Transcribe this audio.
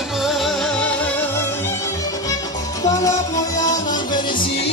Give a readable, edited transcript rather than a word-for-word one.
Mă, Valea Poiana înverzit.